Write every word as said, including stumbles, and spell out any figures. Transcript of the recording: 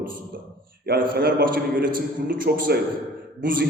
Konusunda. Yani Fenerbahçe'nin yönetim kurulu çok zayıf. Bu